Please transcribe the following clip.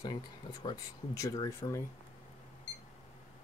Think that's why it's jittery for me.